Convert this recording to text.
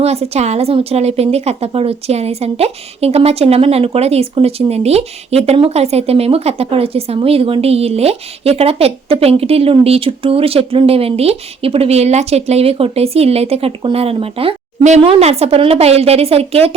అసలు చాలా సంవత్సరాలు అయిపోయింది కత్తపాడు వచ్చి అనేసి అంటే ఇంకా మా చిన్నమ్మ నన్ను కూడా తీసుకుని వచ్చిందండి. ఇద్దరము కలిసి అయితే మేము కత్తపాడు వచ్చేసాము. ఇదిగోండి ఈ ఇల్లే. ఇక్కడ పెద్ద పెంకుటిల్లు ఉండి చుట్టూరు చెట్లు ఉండేవండి. ఇప్పుడు వీళ్ళ చెట్లు ఇవి కొట్టేసి ఇల్లు అయితే కట్టుకున్నారనమాట. మేము నర్సాపురంలో బయలుదేరేసరికి.